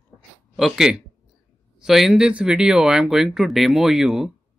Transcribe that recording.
Okay, so in this video I am going to demo you